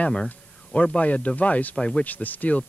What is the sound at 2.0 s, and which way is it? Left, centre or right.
Speech, left.